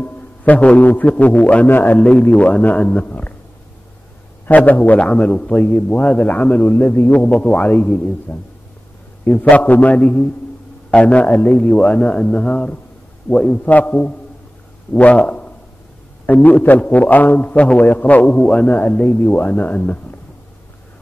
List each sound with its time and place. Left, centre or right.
0.0 s a man's voice: left
4.5 s a man's voice: left